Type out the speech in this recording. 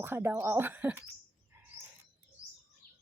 ค่ะ เดาเอา